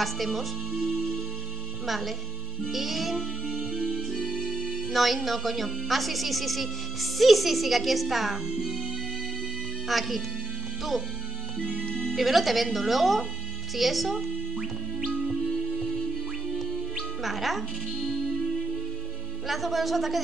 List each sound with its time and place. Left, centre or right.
0.0 s a woman's voice: centre
0.8 s music: centre
1.9 s a woman's voice: centre
4.1 s music: centre
4.6 s a woman's voice: centre
9.8 s a woman's voice: centre
12.1 s a woman's voice: centre
13.7 s music: centre
16.5 s music: centre
19.4 s a woman's voice: centre